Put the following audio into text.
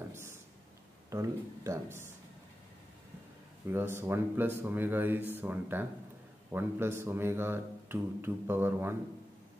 Terms, 12 terms, because 1 plus omega is 1 term, 1 plus omega 2, 2 power 1.